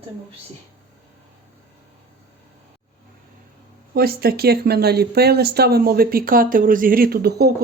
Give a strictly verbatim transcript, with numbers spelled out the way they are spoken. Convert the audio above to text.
Всі. Ось таких ми наліпили, ставимо випікати в розігріту духовку.